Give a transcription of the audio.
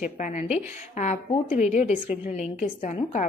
చెప్పానండి. పూర్తి video description link ఇస్తాను.